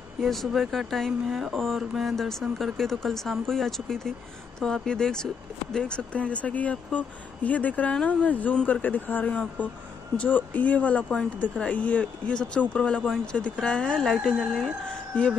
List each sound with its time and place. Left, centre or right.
0.2 s speech: centre; by 9.3 s left
9.3 s speech: centre